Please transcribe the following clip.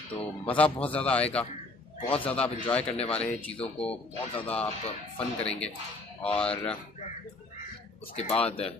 तो मज़ा बहुत ज़्यादा आएगा, बहुत ज़्यादा आप इंजॉय करने वाले हैं चीज़ों को, बहुत ज़्यादा आप फ़न करेंगे। और उसके बाद।